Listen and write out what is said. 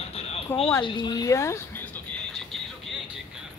Com a Lia.